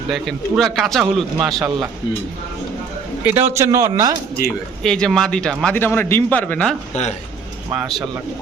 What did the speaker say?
দেখেন পুরা কাঁচা হলুদ মাশাআল্লাহ। এটা হচ্ছে নর না? জি ভাই। এই যে মাদিটা, মাদিটা মানে ডিম পারবে না? হ্যাঁ। মাশাআল্লাহ।